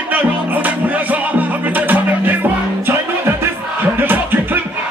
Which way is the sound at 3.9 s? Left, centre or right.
Right.